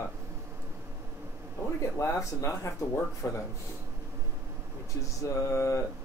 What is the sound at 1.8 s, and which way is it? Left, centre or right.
Speech, left.